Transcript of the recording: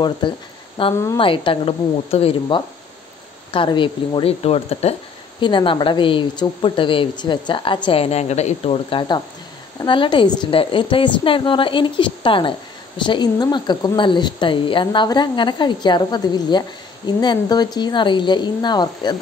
കൊടുത്ത് നന്നായിട്ട് അങ്ങോട്ട് മൂത്ത് വരുമ്പോൾ കറിവേപ്പിലയും കൂടി ഇട്ട് കൊടുത്തിട്ട് പിന്നെ നമ്മുടെ വേവിച്ച് ഉപ്പിട്ട് വേവിച്ച് വെച്ച ആ ചേന അങ്ങോട്ട് ഇട്ട് കൊടുക്കുക കേട്ടോ. നല്ല ടേസ്റ്റ് ഉണ്ടായിരുന്നു പറഞ്ഞാൽ എനിക്കിഷ്ടമാണ്. പക്ഷേ ഇന്ന് മക്കൾക്കും നല്ല ഇഷ്ടമായി. എന്നാൽ അവരങ്ങനെ കഴിക്കാറ് പതിവില്ല. ഇന്ന് എന്ത് പറ്റിയെന്നറിയില്ല, ഇന്ന് അവർക്ക്.